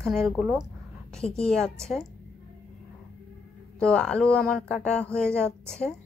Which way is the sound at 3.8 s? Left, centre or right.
Centre.